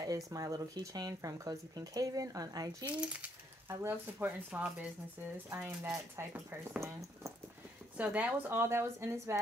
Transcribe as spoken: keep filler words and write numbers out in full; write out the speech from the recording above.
That is my little keychain from Cozy Pink Haven on I G. I love supporting small businesses. I am that type of person. So that was all that was in this bag.